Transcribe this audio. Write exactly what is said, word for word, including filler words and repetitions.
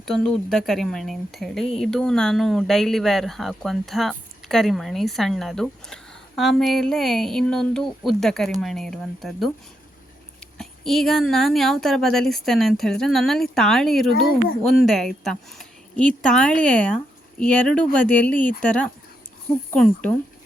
ಮತ್ತೊಂದು ಉದ್ದ ಕರಿಮಣಿ ಅಂಥೇಳಿ. ಇದು ನಾನು ಡೈಲಿ ವೇರ್ ಹಾಕುವಂಥ ಕರಿಮಣಿ ಸಣ್ಣದು. ಆಮೇಲೆ ಇನ್ನೊಂದು ಉದ್ದ ಕರಿಮಣಿ ಇರುವಂಥದ್ದು. ಈಗ ನಾನು ಯಾವ ಥರ ಬದಲಿಸ್ತೇನೆ ಅಂತ ಹೇಳಿದ್ರೆ, ನನ್ನಲ್ಲಿ ತಾಳಿ ಇರುವುದು ಒಂದೇ ಆಯಿತಾ. ಈ ತಾಳಿಯ ಎರಡು ಬದಿಯಲ್ಲಿ ಈ ಥರ ಹುಕ್ಕುಂಟು.